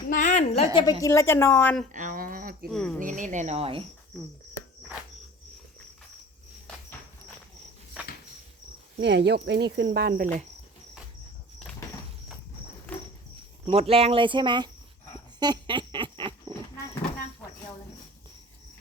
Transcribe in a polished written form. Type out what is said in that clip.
นั่นเราจะไปกินแล้วจะนอน เอากินนิดๆหน่อย เนี่ยยกไอ้นี่ขึ้นบ้านไปเลย หมดแรงเลยใช่ไหม นั่งปวดเอวเลย